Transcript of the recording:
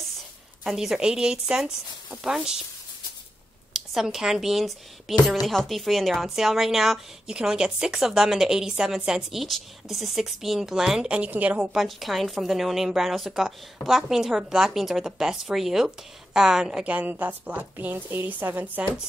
And these are 88 cents a bunch. Some canned beans. Beans are really healthy for you and they're on sale right now. You can only get 6 of them and they're 87 cents each. This is 6 bean blend and you can get a whole bunch of kind from the no-name brand. Also got black beans. Her black beans are the best for you. And again, that's black beans, 87 cents.